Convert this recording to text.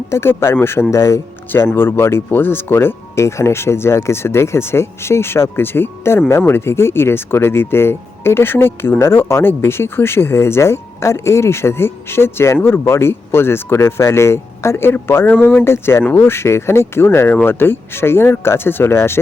তাকে পারমিশন দেয় চ্যানবুর body pauses করে এখানে সে যা কিছু দেখেছে সেই সব কিছুই তার মেমোরি থেকে ইরেজ করে দিতে। এটা শুনে কিউনারও অনেক বেশি খুশি হয়ে যায় আর এরই সাথে সে চ্যানবুর বডি পজেস করে ফেলে। আর এর পরের মোমেন্টে চ্যানবু সেখানে কিউনারের মতোই সাইয়ানের কাছে চলে আসে।